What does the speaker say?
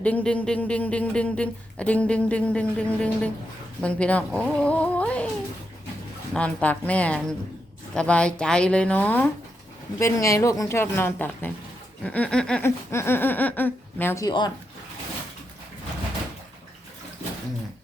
ดึงดึงดึงดึงดึงดึงดึงดึงดึงดึงดึงดึงดึงดึงเบิ่งพี่น้องโอ้ย นอนตักแม่ สบายใจเลยเนาะ มันเป็นไงลูกมันชอบนอนตักเนี่ย แมวขี้อ้อน